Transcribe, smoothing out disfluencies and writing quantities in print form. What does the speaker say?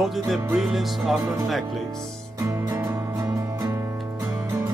Noted the brilliance of her necklace.